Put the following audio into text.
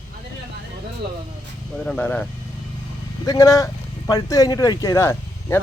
മധുരമുണ്ടല്ലേ? ഇതിങ്ങനെ പഴുത്ത് കഴിഞ്ഞിട്ട് കഴിക്കില്ലേ? ഞാൻ.